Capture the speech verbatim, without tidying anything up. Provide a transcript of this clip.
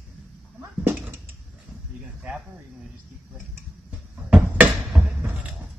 Come on. Are you gonna tap her or are you gonna just keep clicking? Good girl.